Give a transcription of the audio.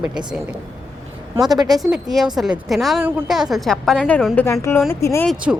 పెట్టేసేయండి. మూత పెట్టేసి మీరు తీయవసరం లేదు. తినాలనుకుంటే అసలు చెప్పాలంటే 2 గంటల్లోనే తినేయచ్చు.